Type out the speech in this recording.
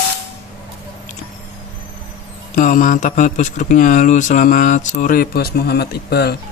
Oh, mantap banget bos kerupuknya. Halo, selamat sore Bos Muhammad Iqbal.